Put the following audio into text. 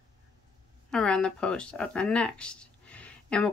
around the post of the next. And we'll